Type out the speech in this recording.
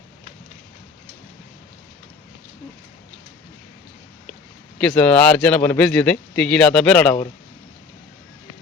केस अर्चना पण भिजली ते, ती गेली आता बेराडावर.